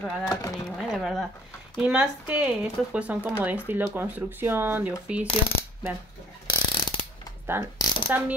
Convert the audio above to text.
Regalar a tu niño, de verdad. Y más que estos pues son como de estilo construcción, de oficio. Vean. Están bien.